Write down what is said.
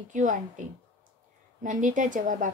You, aunty. Nandita જવાબ.